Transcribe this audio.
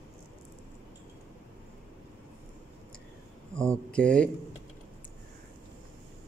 Okay.